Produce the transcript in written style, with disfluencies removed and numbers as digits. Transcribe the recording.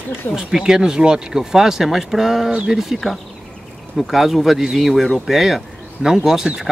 Os pequenos lotes que eu faço é mais para verificar. No caso, uva de vinho europeia não gosta de ficar